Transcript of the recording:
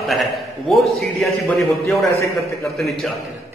है, वो सीढ़ियां सी बनी होती है और ऐसे करते करते नीचे आते रहते हैं।